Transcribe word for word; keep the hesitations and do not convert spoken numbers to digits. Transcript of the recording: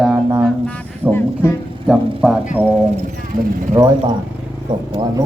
นางสมคิดจำปาทองหนึ่งร้อยบาทก็ขออนุ